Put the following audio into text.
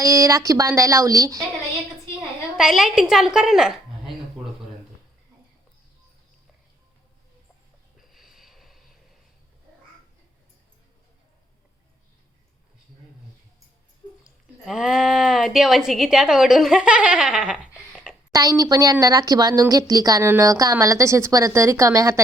राखी बांधायला लावली. ताई, लाइटिंग चालू करा ना. आहे ना पुढंपर्यंत. हा, देवांशी गीते आता ओढून. ताईंनी पण यांना राखी बांधून घेतली, कारण कामाला तसेच परत रिकाम्या हाताने.